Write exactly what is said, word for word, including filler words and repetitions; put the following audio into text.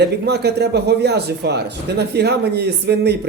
Для бігмака треба говяжий фарш. Ти нафіга мені свиний?